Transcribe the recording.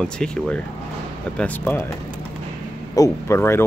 Lenticular at Best Buy. Oh, but right